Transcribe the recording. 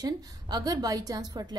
अगर by chance fertilisation.